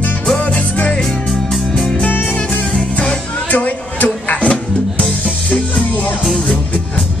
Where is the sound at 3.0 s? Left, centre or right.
Left.